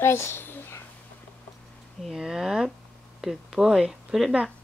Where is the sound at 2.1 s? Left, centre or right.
Centre.